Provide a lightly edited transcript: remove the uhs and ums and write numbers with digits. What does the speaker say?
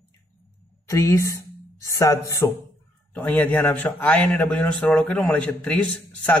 30,700. તો અહીંયા ધ્યાન આપશો, આઈ અને ડબલ્યુનો સરવાળો કેટલો મળે છે? 30,700.